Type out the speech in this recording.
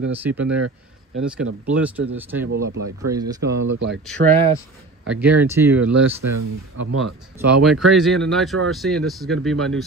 Gonna seep in there, and it's gonna blister this table up like crazy. It's gonna look like trash, I guarantee you, in less than a month. So I went crazy into NitroRC, and this is gonna be my new